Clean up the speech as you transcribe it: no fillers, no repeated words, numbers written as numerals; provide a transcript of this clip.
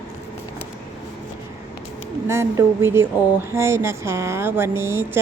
นั่นดูวิดีโอให้นะคะ วันนี้จะ